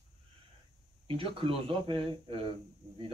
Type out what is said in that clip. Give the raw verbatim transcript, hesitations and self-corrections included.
اینجا کلوزآپ.